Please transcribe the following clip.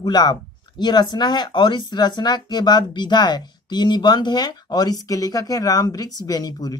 गुलाब, ये रचना है और इस रचना के बाद विधा है तो ये निबंध है और इसके लेखक है राम वृक्ष बेनीपुरी।